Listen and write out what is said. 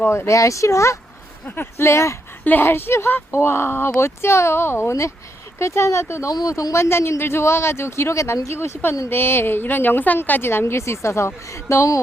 레알 실화? 레알 실화? 와, 멋져요. 오늘 그렇지 않아도 너무 동반자님들 좋아가지고 기록에 남기고 싶었는데 이런 영상까지 남길 수 있어서 너무.